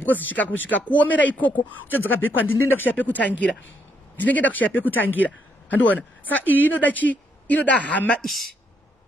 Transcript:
Because svika kuomera ikoko, uchadzoka back kwandiri, ndinoenda kushaya pekutangira, ndinenge ndakushaya pekutangira, handiona? Saka iyi inoda chi? Inoda hama ishi.